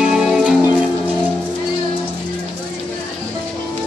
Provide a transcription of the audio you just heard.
(no speech)